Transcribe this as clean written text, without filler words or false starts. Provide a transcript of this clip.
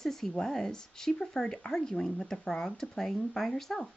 As he was, she preferred arguing with the frog to playing by herself.